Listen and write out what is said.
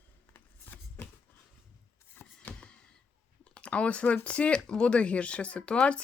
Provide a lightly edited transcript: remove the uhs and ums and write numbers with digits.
А ось в Липці буде гірша ситуація.